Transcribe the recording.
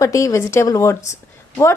ఒకటి vegetable oats.